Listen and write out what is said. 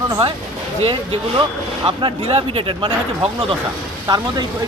হয় যে যেগুলো আপনার ডিলাপিডেটেড, মানে হচ্ছে ভগ্নদশা, তার মধ্যে এই